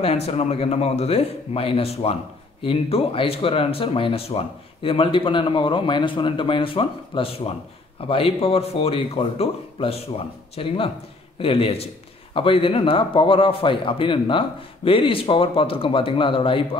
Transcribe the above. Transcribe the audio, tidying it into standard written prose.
Answer நம்மளுக்கு என்னமா வந்தது? -1 into I square answer -1. இதை மல்டி பண்ண என்ன வரும்? -1 into -1 +1. அப்போ I power 4 equal to +1. சரிங்களா? இது எழுதியாச்சு. அப்போ இது என்னென்னா பவர் ஆஃப் ஐ அப்படின்னு என்ன, வேரியஸ் பவர் பார்த்துருக்கோம் பார்த்தீங்களா? அதோட ஐ.